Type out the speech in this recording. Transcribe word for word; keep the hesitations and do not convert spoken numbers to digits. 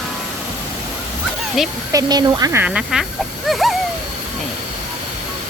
นี่เป็นเมนูอาหารนะคะ นี่